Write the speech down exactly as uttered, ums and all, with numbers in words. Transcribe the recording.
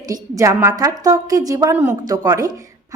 যা মাথার ত্বককে জীবাণুমুক্ত করে।